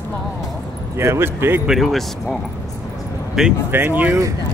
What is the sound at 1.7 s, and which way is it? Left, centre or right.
Speech, centre.